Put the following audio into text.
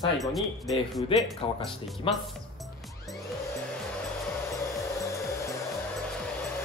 最後に冷風で乾かしていきます。